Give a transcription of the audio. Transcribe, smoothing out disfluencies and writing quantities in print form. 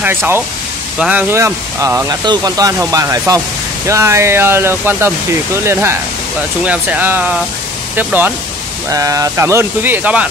26. Cửa hàng chúng em ở ngã tư Quan Toan, Hồng Bàng, Hải Phòng. Những ai quan tâm thì cứ liên hệ và chúng em sẽ tiếp đón. Và cảm ơn quý vị các bạn.